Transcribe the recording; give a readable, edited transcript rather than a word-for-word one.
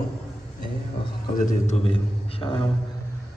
É, ó, a camiseta do YouTube aí. Chama.